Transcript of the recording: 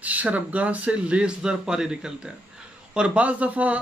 शर्मगाह से लेसदार पानी निकलता है। और बाज़ दफ़ा।